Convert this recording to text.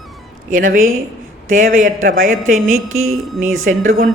எனவே தேவையற்ற பயத்தை நீக்கி நீ சென்று கொண்டு.